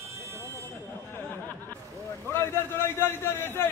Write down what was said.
थोड़ा इधर, थोड़ा इधर, इधर ऐसे।